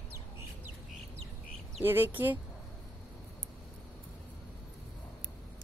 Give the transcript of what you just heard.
ये देखिए।